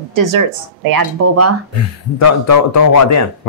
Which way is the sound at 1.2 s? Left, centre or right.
Right.